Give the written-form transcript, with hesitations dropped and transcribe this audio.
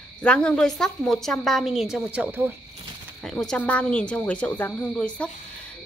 Dáng hương đuôi sóc 130.000 cho một chậu thôi. Đấy, 130.000 cho một cái chậu dáng hương đuôi sóc.